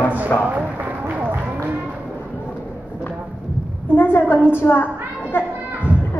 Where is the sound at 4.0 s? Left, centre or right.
Left.